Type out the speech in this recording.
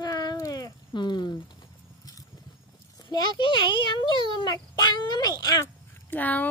Ngon à. Ừ. Mẹ, cái này giống như mặt trăng á mẹ à. Đâu?